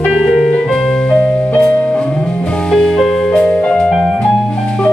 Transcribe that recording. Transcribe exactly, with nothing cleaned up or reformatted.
(no speech)